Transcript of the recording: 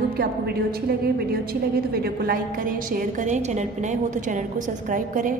कि आपको वीडियो अच्छी लगे। वीडियो अच्छी लगे तो वीडियो को लाइक करें, शेयर करें। चैनल पर नए हो तो चैनल को सब्सक्राइब करें।